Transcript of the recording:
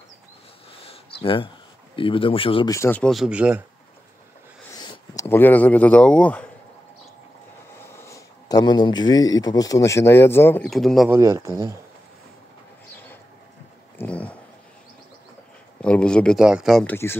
Nie? I będę musiał zrobić w ten sposób, że wolierę zrobię do dołu, tam będą drzwi i po prostu one się najedzą i pójdą na wolierkę, nie? No. Albo zrobię tak, tam taki